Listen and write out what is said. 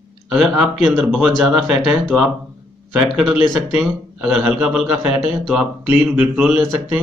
अगर आपके अंदर बहुत ज़्यादा फैट है तो आप फैट कटर ले सकते हैं, अगर हल्का फुल्का फैट है तो आप क्लीन ब्यूट्रोल ले सकते हैं।